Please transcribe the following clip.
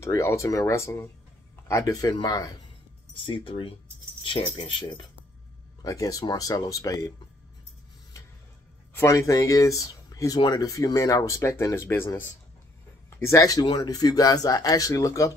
Ultimate Wrestling, I defend my C3 championship against Marcelo Spaid. Funny thing is, he's one of the few men I respect in this business. He's actually one of the few guys I actually look up